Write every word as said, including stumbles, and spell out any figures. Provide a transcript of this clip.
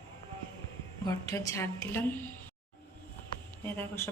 ঘরটা ঝাড় দিলাম। এই দেখো সব।